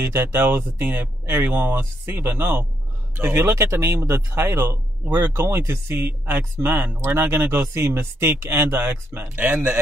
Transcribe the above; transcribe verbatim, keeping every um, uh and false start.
That that was the thing that everyone wants to see, but no. If you look at the name of the title, we're going to see X-Men. We're not gonna go see Mystique and the X-Men. And the